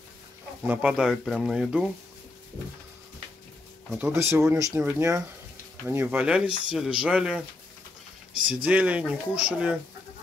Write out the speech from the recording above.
Нападают прям на еду. А то до сегодняшнего дня они валялись все, лежали, сидели, не кушали.